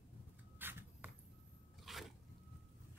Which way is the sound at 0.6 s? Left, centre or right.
Centre.